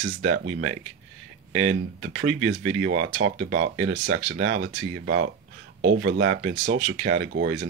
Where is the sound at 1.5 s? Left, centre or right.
Right.